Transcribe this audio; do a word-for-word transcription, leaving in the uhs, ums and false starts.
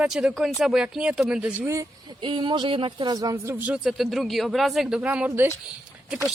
Do końca, bo jak nie, to będę zły. I może jednak teraz wam wrzucę ten drugi obrazek, dobra, mordy? Tylko